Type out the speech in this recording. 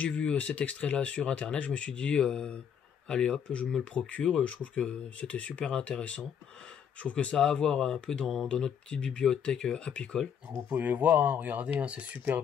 J'ai vu cet extrait-là sur internet, je me suis dit, allez hop, je me le procure, je trouve que c'était super intéressant. Je trouve que ça a à voir un peu dans notre petite bibliothèque apicole. Vous pouvez voir, hein, regardez, hein, c'est super